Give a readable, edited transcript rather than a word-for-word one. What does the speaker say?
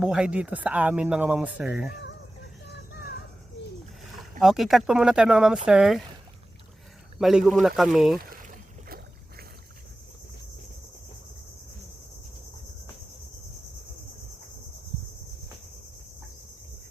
Buhay dito sa amin, mga ma'am sir. Okay, cut po muna tayo, mga ma'am sir. Maligo muna kami.